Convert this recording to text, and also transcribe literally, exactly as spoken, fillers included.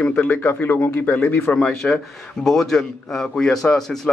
मुतल्लिक काफ़ी लोगों की पहले भी फरमाइश है, बहुत जल्द कोई ऐसा सिलसिला।